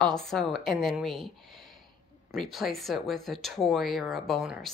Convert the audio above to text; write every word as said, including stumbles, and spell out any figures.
also, and then we replace it with a toy or a bone or